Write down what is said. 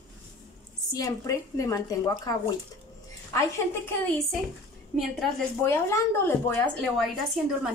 Siempre le mantengo acá agüita. Hay gente que dice, mientras les voy hablando, le voy a ir haciendo el